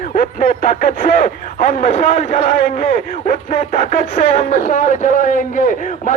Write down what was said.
उतने ताकत से हम मशाल जलाएंगे, उतने ताकत से हम मशाल जलाएंगे.